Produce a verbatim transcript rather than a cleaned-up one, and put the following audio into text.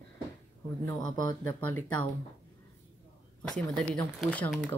Would know about the palitaw. Kasi madali lang po siyang gawin.